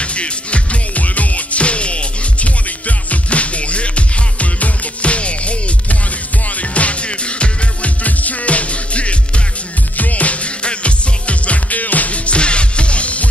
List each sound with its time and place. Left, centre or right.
0.0 s music: left